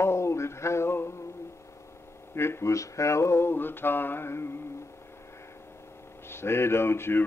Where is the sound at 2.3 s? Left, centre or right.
Left.